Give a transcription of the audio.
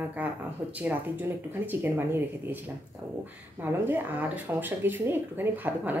হচ্ছে রাতের জন্য একটুখানি চিকেন বানিয়ে রেখে দিয়েছিলাম। তাও ভাবলাম যে আর সমস্যার কিছু নেই, একটুখানি ভাত বানালে।